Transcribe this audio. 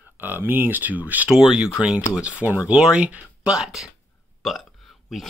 means to restore Ukraine to its former glory, but we